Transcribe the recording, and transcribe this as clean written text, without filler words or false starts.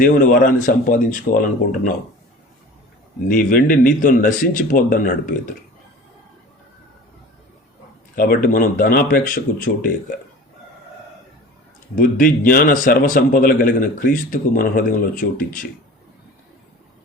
దేవుని వరాన్ని సంపాదించుకోవాలనుకుంటున్నావు, నీ వెండి నీతో నశించిపోద్దన్నాడు పేతురు. కాబట్టి మనం ధనాపేక్షకు చోటేక బుద్ధి జ్ఞాన సర్వసంపదలు కలిగిన క్రీస్తుకు మన హృదయంలో చోటిచ్చి.